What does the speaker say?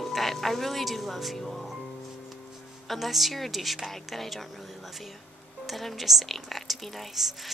That I really do love you all. Unless you're a douchebag, then I don't really love you. Then I'm just saying that to be nice.